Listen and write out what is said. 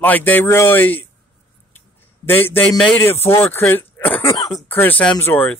Like, they really, they made it for Chris Hemsworth.